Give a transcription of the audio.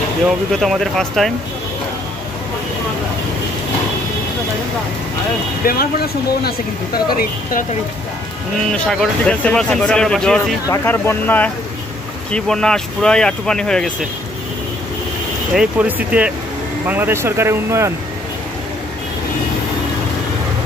এই অভিজ্ঞতা আমাদের ফার্স্ট টাইম। বেমার পড়ার সম্ভাবনা আছে কিন্তু, তাড়াতাড়ি তাড়াতাড়ি। সাগর দেখতে পাচ্ছেন, ঢাকার বন্যা কি বন্যা, পুরাই আটু পানি হয়ে গেছে। এই পরিস্থিতিতে বাংলাদেশ সরকারের উন্নয়ন।